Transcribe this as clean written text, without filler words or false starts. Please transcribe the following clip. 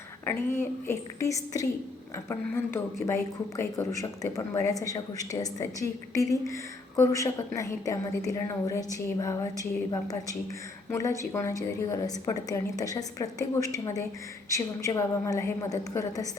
आणि एकटी स्त्री, आपण म्हणतो की बाई खूप काही करू शकते, पण बऱ्याच अशा गोष्टी असतात जी एकटी ती करू शकत नाही. त्यामध्ये तिला नवऱ्याची, भावाची, बापाची, मुलाची, कोणाची तरी गरज पडते. आणि तशाच प्रत्येक गोष्टीमध्ये शिवमचे बाबा मला हे मदत करत असतात.